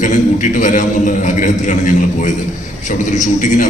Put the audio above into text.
കൂട്ടിയിട്ട് വരാമെന്നുള്ള ആഗ്രഹത്തിലാണ് ഞങ്ങൾ പോയത്. പക്ഷെ അവിടുത്തെ ഒരു ഷൂട്ടിങ്ങിന്.